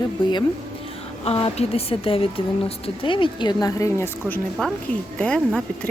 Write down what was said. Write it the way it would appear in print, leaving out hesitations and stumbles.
Гриби 59,99 і 1 гривня з кожної банки йде на підтримку.